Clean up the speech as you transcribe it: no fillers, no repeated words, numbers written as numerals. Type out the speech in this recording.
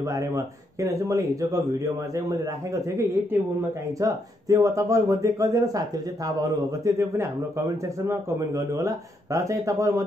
बारेमा, किनभने चाहिँ मैले हिजोको भिडियोमा चाहिँ मैले राखेको थिएँ कि यही टेबलमा काहीँ छ, त्यो तपाईँहरूमध्ये कतिजना साथीहरूले चाहिँ थाहा पाउनु भएको थियो, त्यो पनि हाम्रो कमेन्ट सेक्सनमा कमेन्ट गर्नु होला। र चाहिँ तपाईँहरूमध्ये।